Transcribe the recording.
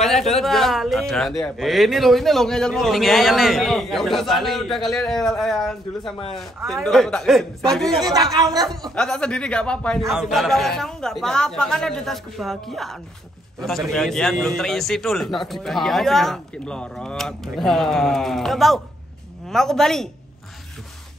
Ada di dalam. Ada. Nanti ya. Ini loh ngeyel mau. Ini ngeyel nih. Ya udah sana, udah kalian dulu sama Tintur, aku tak sendiri. Baju ini tak kamret. Ah, tak sendiri enggak apa-apa ini masih Udah lah. Nggak apa-apa, kan ada tas kebahagiaan. Tas kebahagiaan belum terisi, Tul. Iya. Melorot. Nggak mau. Mau ke Bali.